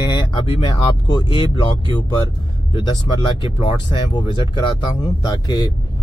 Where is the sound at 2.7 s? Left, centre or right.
Centre.